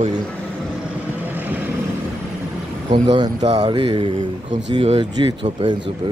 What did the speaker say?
Fondamentali, il Consiglio d'Egitto penso per